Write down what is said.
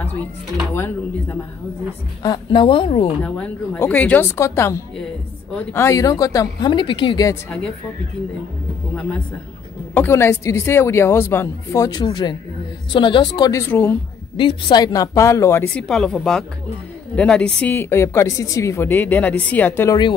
House wey you stay na one room, this na my house this. Ah, na one room. Na one room. Okay, you just cut am. Yes. All the Ah, you don cut am. How many pikin you get? I get four pikin dem for my massa. Okay, now you dey stay here with your husband, four children. Yes. So now just cut this room. This side na parlor. I dey see parlor for back. Then I dey see TV for there. Then I dey see a tailoring.